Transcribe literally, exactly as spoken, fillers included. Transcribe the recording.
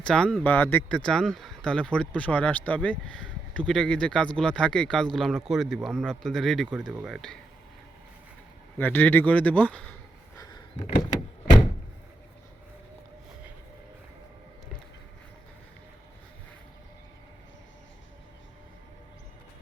চান বা দেখতে চান তাহলে ফরিদপুর শহরে আসতে হবে। টুকিটাকি যে কাজগুলো থাকে এই কাজগুলো আমরা করে দিব, আমরা আপনাদের রেডি করে দেবো, গাড়িটি গাড়িটি রেডি করে দেবো।